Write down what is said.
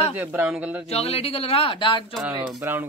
Brown colour च। चॉकलेटी colour हा, डार्क चॉकलेट। आहो, ब्राउन।